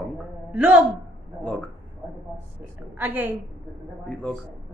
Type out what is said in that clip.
Log. Log. Again. Log.